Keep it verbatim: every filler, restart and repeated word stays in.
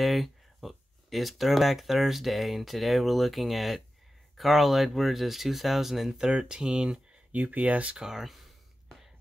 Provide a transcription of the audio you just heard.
Today is Throwback Thursday, and today we're looking at Carl Edwards' two thousand thirteen U P S car.